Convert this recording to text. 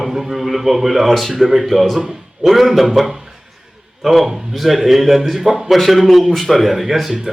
Bunu böyle, böyle arşivlemek lazım. O yönden bak, tamam, güzel, eğlendirici, bak başarılı olmuşlar yani gerçekten.